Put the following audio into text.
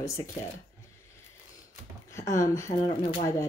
Was a kid. And I don't know why that